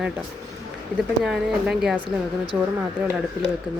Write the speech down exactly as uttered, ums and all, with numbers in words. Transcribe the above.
കേട്ടോ. ഇതിപ്പോൾ ഞാൻ എല്ലാം ഗ്യാസിലാണ് വെക്കുന്നത്, ചോറ് മാത്രമേ ഉള്ളൂ അടുപ്പിൽ വെക്കുന്നത്.